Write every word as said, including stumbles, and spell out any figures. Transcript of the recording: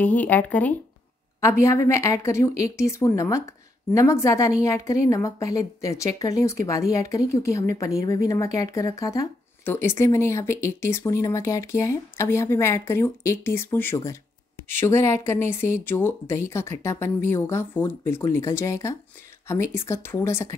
ही add करें। अब यहाँ पे मैं ऐड कर रही हूँ एक टीस्पून नमक। नमक ज़्यादा नहीं ऐड करें, नमक पहले चेक कर लें उसके बाद ही ऐड करें, क्योंकि हमने पनीर में भी नमक ऐड कर रखा था, तो इसलिए मैंने यहाँ पे एक टीस्पून ही नमक ऐड किया है। अब यहाँ पे मैं ऐड कर रही हूँ एक teaspoon sugar. Sugar add करने से जो दही का खट्टापन भी होगा वो बिल्कुल निकल जाएगा। हमें इसका थोड़ा सा।